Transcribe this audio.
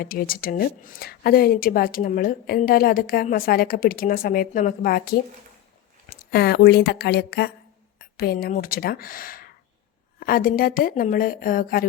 മാറ്റി വെച്ചിട്ടുണ്ട്. അത് കഴിഞ്ഞിട്ട് ബാക്കി നമ്മൾ എന്തായാലും അതൊക്കെ മസാലയൊക്കെ പിടിക്കുന്ന സമയത്ത് നമുക്ക് ബാക്കി ഉള്ളിയും തക്കാളിയൊക്കെ പിന്നെ മുറിച്ചിടാം. അതിന്റെ അകത്ത് നമ്മൾ കറി.